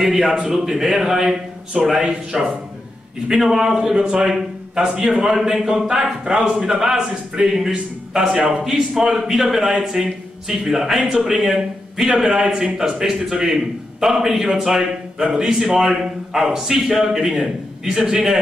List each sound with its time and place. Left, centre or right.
0.0 s a man's voice: centre; by 4.3 s right
4.3 s a man's voice: centre
9.6 s a man's voice: centre